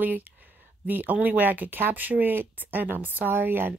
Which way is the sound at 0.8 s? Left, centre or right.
Right.